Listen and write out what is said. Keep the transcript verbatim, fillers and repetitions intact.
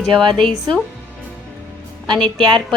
જવા દઈશું અને ત્યાર.